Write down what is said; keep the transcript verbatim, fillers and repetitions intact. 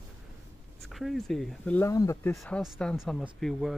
It's crazy. The land that this house stands on must be worth